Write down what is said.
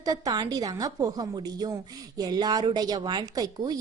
தாண்டி தாங்க போக முடியும். எல்லாருடைய வாழ்க்கைக்கும்.